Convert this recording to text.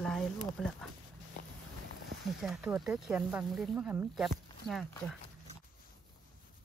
หลายรอบแล้ว นี่จ้ะ โทษเด้อ แขนบังลิ้นมันค่ะ มันจับยากจ้ะ